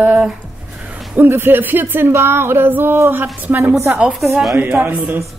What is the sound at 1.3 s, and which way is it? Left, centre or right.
Speech, right.